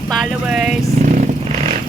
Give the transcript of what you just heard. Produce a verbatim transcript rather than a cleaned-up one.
Followers.